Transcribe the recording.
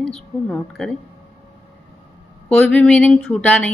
इसको नोट करें, कोई भी मीनिंग छूटा नहीं।